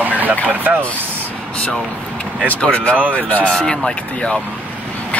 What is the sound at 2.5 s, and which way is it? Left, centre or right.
Speech, left.